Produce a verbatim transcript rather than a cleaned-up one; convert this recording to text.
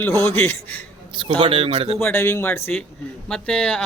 ಹೋಗಿ scuba diving ಮಾಡಿದ್ರು. Scuba diving ಮಾಡಿಸಿ ಮತ್ತೆ.